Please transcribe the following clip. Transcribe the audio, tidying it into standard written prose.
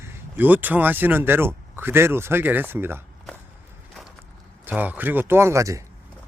요청하시는 대로 그대로 설계를 했습니다. 자, 그리고 또 한 가지.